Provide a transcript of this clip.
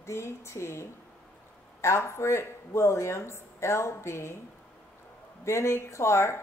DT, Alfred Williams, LB, Benny Clark,